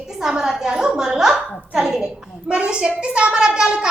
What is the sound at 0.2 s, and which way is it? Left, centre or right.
A woman's voice, centre.